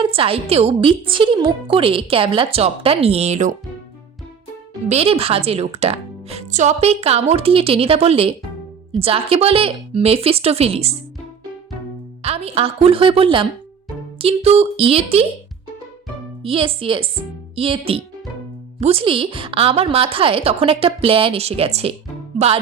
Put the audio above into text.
চাইতেও বিচ্ছিরি মুখ করে ক্যাবলা চপটা নিয়ে এলো। বেড়ে ভাজে লোকটা। চপে কামড় দিয়ে টেনিদা বললে, যাকে বলে মেফিস্টোফিলিস। আমি আকুল হয়ে বললাম, কিন্তু ইয়েতি? Yes yes, Yeti. বুঝলি, আমার মাথায় তখন একটা প্ল্যান এসে গেছে। বাড়ি।